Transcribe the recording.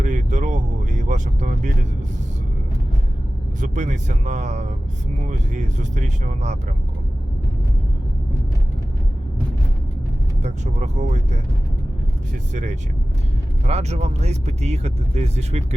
Дорогу, і ваш автомобіль зупиниться на смузі зустрічного напрямку. Так що враховуйте всі ці речі. Раджу вам на іспиті їхати десь зі швидкістю.